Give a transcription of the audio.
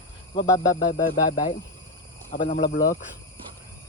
അപ്പോൾ bye bye bye bye bye bye. അപ്പോൾ നമ്മളെ ബ്ലോഗ്.